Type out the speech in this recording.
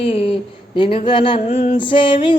నినుగనన్ సేవి.